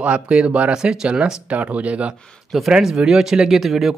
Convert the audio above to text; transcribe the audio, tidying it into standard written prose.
आपके दोबारा से चलना स्टार्ट हो जाएगा। तो फ्रेंड्स, वीडियो अच्छी लगी तो वीडियो।